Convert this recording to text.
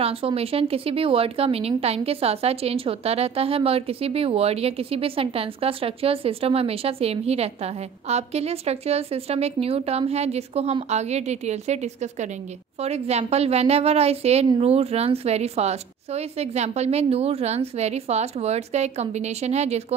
Transformation किसी भी word का मीनिंग टाइम के साथ साथ चेंज होता रहता है, मगर किसी भी वर्ड या किसी भी सेंटेंस का स्ट्रक्चरल सिस्टम हमेशा सेम ही रहता है। आपके लिए स्ट्रक्चरल सिस्टम एक न्यू टर्म है जिसको हम आगे डिटेल से डिस्कस करेंगे। For example, whenever I say Noor runs very fast, so इस एग्जाम्पल में Noor runs very fast words का एक कॉम्बिनेशन है जिसको